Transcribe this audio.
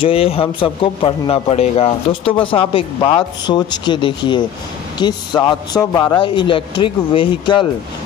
जो ये हम सबको पढ़ना पड़ेगा। दोस्तों बस आप एक बात सोच के देखिए कि 712 इलेक्ट्रिक व्हीकल।